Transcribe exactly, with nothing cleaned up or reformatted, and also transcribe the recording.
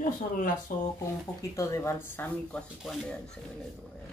Yo solo la sobo con un poquito de balsámico, así cuando ella dice que le duele.